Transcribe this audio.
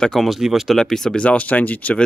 Taką możliwość, to lepiej sobie zaoszczędzić, czy